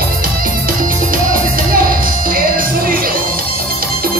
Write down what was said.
Señoras y señores, el sonido.